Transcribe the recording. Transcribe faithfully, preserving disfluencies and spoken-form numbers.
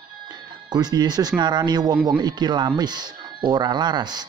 Gusti Yesus ngarani wong-wong iki lamis, ora laras.